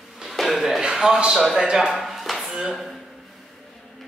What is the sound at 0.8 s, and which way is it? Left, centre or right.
A man's voice, centre.